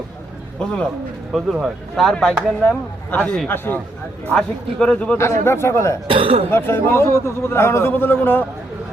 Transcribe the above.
ফজলুল হক। তার বাইকের নাম আশিক। আশিক কি করে যুবদলের? ব্যবসা করে, ব্যবসায়ী মানুষ। এখন যুবদলের কোনো।